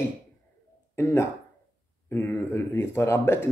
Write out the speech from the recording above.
أن الاضطرابات.